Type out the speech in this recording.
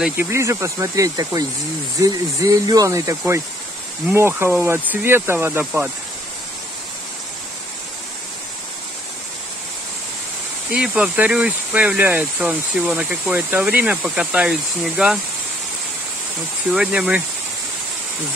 Зайти ближе, посмотреть, такой зеленый, такой мохового цвета водопад. И, повторюсь, появляется он всего на какое-то время, пока тают снега. Вот сегодня мы